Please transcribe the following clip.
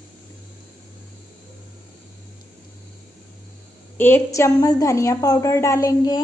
1 चम्मच धनिया पाउडर डालेंगे।